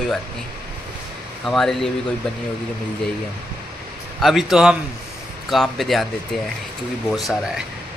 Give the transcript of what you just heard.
कोई बात नहीं, हमारे लिए भी कोई बनी होगी तो मिल जाएगी। हम अभी तो हम काम पे ध्यान देते हैं क्योंकि बहुत सारा है।